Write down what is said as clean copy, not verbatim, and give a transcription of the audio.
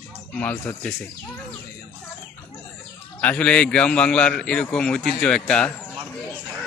মাছ ধরতেছে। আসলে এই গ্রাম বাংলার এরকম ঐতিহ্য একটা।